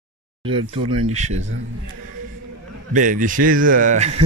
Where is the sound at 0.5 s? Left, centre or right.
Centre.